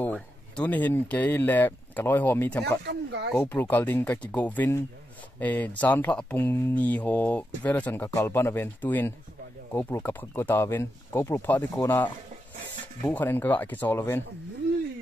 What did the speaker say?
Tuni hin kei le ka loi ho mi themkhat GoPro kal ding ka kigo uvin, jan lha pung 2 ho vel a chun ka kal pan uvin, tuhin GoPro ka phak ko tauvin, GoPro phah ding kona bu khat in ka ga kichol uvin.